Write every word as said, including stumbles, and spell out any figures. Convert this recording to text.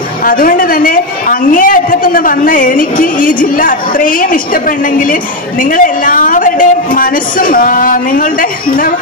അതുകൊണ്ട് തന്നെ അങ്ങേ അറ്റത്തുനിന്ന് വന്ന എനിക്ക് ഈ ജില്ല അത്രയും ഇഷ്ടപ്പെടണമെങ്കിൽ നിങ്ങളെല്ലാവരുടെയും മനസ്സും നിങ്ങളുടെ എന്താ.